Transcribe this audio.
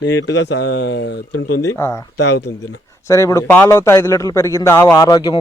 నీట్గా తింటుంది, తాగుతుంది. సరే, ఇప్పుడు పాలు అవుతా 5 లీటర్లు పెరిగింది, ఆవు ఆరోగ్యము.